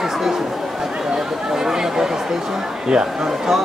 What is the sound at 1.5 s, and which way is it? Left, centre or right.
Speech, centre.